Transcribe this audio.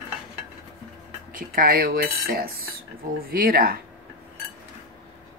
Que caia o excesso. Vou virar.